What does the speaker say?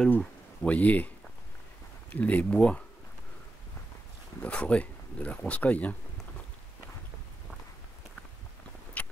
Vous voyez les bois de la forêt de la Cronskaille, hein.